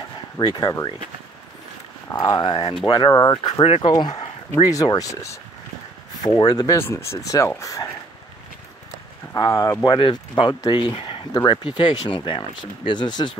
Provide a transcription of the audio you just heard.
recovery? And what are our critical resources for the business itself? What about the reputational damage? The business's